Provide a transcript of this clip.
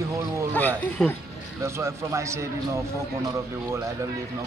Whole worldwide. That's why from I said, four corner of the world, I don't leave no.